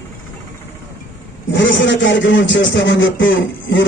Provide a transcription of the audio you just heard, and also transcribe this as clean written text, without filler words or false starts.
నిరసన కార్యక్రమం చేస్తామని చెప్పి ఈ.